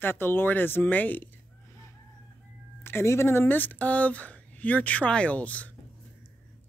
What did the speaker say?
that the Lord has made. And even in the midst of your trials,